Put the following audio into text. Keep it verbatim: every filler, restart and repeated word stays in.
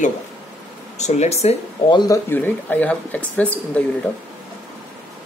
Kilobar. So let's say all the unit I have expressed in the unit of.